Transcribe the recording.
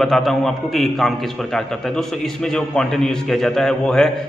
बताता हूं आपको कि ये काम किस प्रकार करता है। दोस्तों इसमें जो कंटेंट यूज़ किया जाता है वो है